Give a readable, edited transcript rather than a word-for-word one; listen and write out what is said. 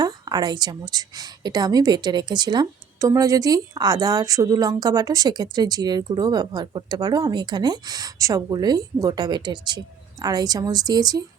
2.5 চামচ। এটা আমি বেটে রেখেছিলাম। তোমরা যদি আদা আর শুধু লঙ্কা বাটো সেক্ষেত্রে জিরের গুঁড়োও ব্যবহার করতে পারো। আমি এখানে সবগুলোই গোটা বেটেছি। 2.5 চামচ দিয়েছি।